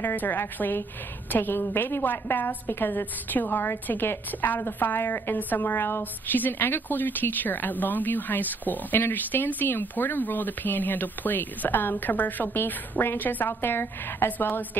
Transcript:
Are actually taking baby white bass because it's too hard to get out of the fire and somewhere else. She's an agriculture teacher at Longview High School and understands the important role the Panhandle plays. Commercial beef ranches out there, as well as